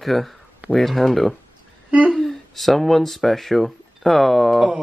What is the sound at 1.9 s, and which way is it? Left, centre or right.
Speech, right.